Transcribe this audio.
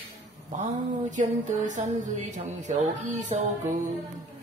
八千的山水唱首一首歌。